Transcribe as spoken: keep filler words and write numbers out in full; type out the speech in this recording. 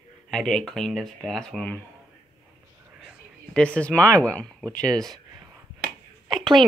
I did clean this bathroom. This is my room, which is I cleaned.